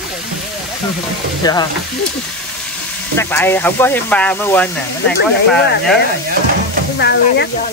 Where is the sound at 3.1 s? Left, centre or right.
Centre.